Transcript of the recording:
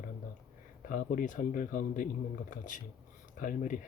말한다. 다볼이 산들 가운데 있는 것 같이 갈멜이.